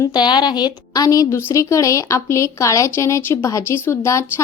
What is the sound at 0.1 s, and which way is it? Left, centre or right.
A woman's voice, left.